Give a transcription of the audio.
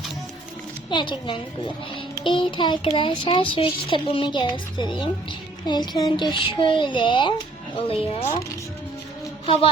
Gerçekten güzel. Evet arkadaşlar, şöyle kitabımı göstereyim. İlk önce şöyle oluyor. Hava.